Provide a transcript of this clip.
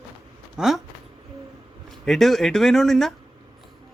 ఆ? ఎటు పోయినావు నిన్న?